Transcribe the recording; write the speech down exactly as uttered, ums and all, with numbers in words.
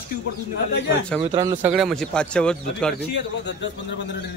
के ऊपर दूध निकालेगी. अच्छा मित्रांनो, सगळ्या म्हशी पाचच्या वर दूध काढतील. अच्छी है, थोड़ा दस दस पंद्रह पंद्रह.